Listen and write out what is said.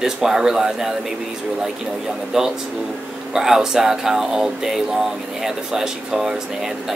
This point, I realize now that maybe these were like, you know, young adults who were outside kind of all day long, and they had the flashy cars and they had the